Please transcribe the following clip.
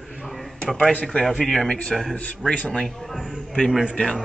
But basically our video mixer has recently been moved down.